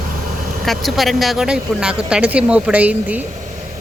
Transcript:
ఖర్చు పరంగా కూడా ఇప్పుడు నాకు తడిసి మోపుడయింది.